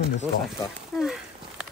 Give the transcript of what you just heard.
どうしたんですか？